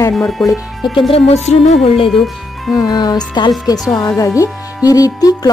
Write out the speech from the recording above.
Add ಮಾಡ್ಕೊಳ್ಳಿ, ಯಾಕೆಂದರೆ ಮೊಸರು ಒಳ್ಳೆಯದು ಸ್ಕ್ಯಾಲ್ಫ್ಗೆ. ಸೊ ಹಾಗಾಗಿ ಈ ರೀತಿ.